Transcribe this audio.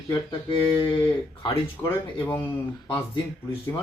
এফআইআরটাকে খারিজ করেন এবং 5 দিন পুলিশ রিমান্ড।